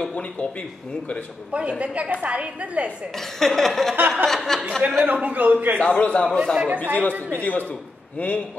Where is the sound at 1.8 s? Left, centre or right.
Right.